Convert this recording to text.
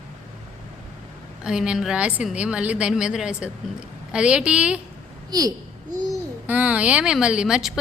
అవి నేను రాసింది మళ్ళీ దాని మీద రాసేస్తుంది. అదేటి? ఈ. ఏమే మళ్ళీ మర్చిపో.